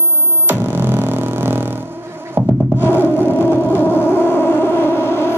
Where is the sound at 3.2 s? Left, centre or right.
Left.